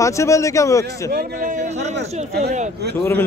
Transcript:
Qancha bo'ldi ekan bu ho'kizcha? 4.